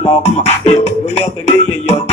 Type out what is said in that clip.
Ma kuma. Yo mi o ke mi ye yo.